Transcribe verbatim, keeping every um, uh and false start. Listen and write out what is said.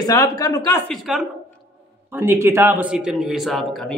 حساب کرُن، کتھ سۭتۍ کرُن؟ پننہِ کِتابہٕ سۭتۍ چھُ حساب کرُن۔